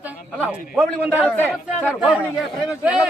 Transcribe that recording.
ಅಲ್ಲ, ಹೋಬಳಿ ಒಂದಾಗುತ್ತೆ ಸರ್, ಹೋಬಳಿಗೆ.